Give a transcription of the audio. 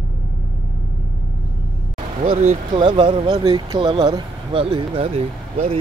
Very clever, very clever, very, very, very.